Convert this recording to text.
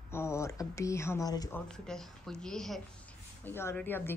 और अभी हमारा जो आउटफिट है वो ये है, ये ऑलरेडी आप देख।